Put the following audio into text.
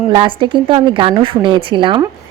লাস্টে কিন্তু আমি গানও শুনিয়েছিলাম।